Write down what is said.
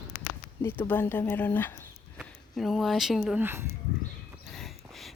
Dito banda meron na. Merong washing doon.